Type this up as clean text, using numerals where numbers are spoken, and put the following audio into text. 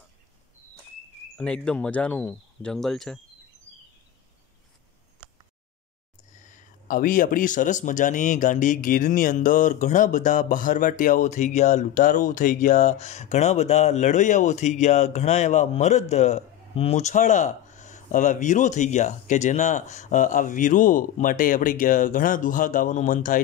અને એકદમ મજાનું જંગલ છે. આવી આપણી સરસ મજાની ગાંડી ગીરની અંદર ઘણા બધા બહારવાટિયાઓ થઈ ગયા, લૂંટારો થઈ ગયા, ઘણા બધા લડવૈયાઓ થઈ ગયા, ઘણા એવા મરદ મૂછાળા આવા વીરો થઈ ગયા કે જેના આ વીરો માટે આપણે ઘણા દુહા ગાવાનું મન થાય.